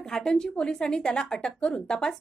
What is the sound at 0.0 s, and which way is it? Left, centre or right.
A woman's voice, centre.